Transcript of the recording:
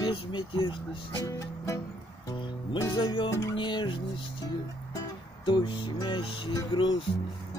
Безмятежности мы зовем нежностью ту щемящей грустность.